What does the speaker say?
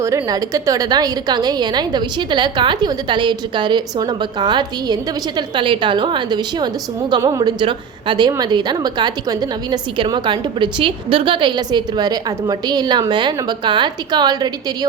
ஒரு நடுக்கத்தோட தான் இருக்காங்க. ஏன்னா இந்த விஷயத்தில் கார்த்தி வந்து தலையிட்டிருக்காரு. ஸோ நம்ம கார்த்தி எந்த விஷயத்தில் தலையிட்டாலும் அந்த விஷயம் வந்து சுமூகமாக முடிஞ்சிடும். அதே மாதிரி தான் நம்ம கார்த்திக் வந்து நவீன சீக்கிரமாக கண்டுபிடிச்சி துர்கா கையில் சேர்த்துருவாரு. அது மட்டும் இல்லாமல் நம்ம கார்த்திகா ஆல்ரெடி தெரியும்.